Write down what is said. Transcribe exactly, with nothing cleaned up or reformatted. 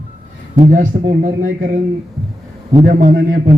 मी जास्त बोलणार नाही, कारण उद्या माननीय.